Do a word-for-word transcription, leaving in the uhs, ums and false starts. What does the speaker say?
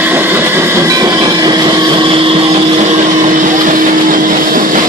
(no speech)